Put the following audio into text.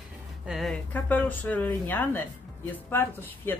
Kapelusz lniany jest bardzo świetny.